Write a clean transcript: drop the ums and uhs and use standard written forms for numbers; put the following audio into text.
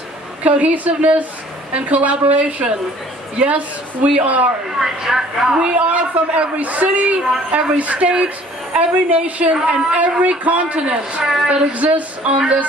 Cohesiveness, and collaboration. Yes, we are. We are from every city, every state, every nation, and every continent that exists on this